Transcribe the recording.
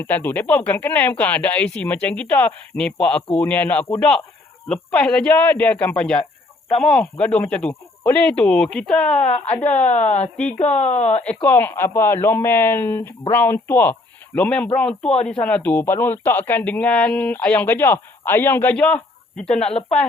Tu. Depa bukan kenal, bukan ada IC macam kita. Ni pak aku, ni anak aku, tak. Lepas saja dia akan panjat. Tak mau gaduh macam tu. Oleh itu, kita ada tiga ekor apa Lohmann Brown tua. Lohmann Brown tua di sana tu, Pak Long letakkan dengan ayam gajah. Ayam gajah kita nak lepas.